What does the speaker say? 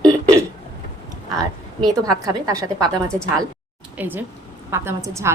আর মেয়ে তো ভাত খাবে, তার সাথে পাবদা মাছের ঝাল, এই যে পাবদা মাছের ঝাল।